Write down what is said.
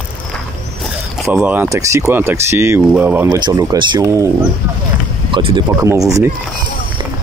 Faut avoir un taxi, quoi, un taxi ou avoir une voiture de location. Après, tout dépend comment vous venez.